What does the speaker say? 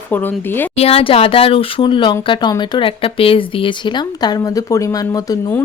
ফোড়ন দিয়ে পেঁয়াজ, আদা, রসুন, লঙ্কা, টমেটোর একটা পেস্ট দিয়েছিলাম। তার মধ্যে পরিমাণ মতো নুন।